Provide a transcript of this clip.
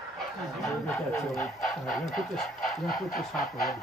We'll get that too. All right, we're gonna put this hopper right.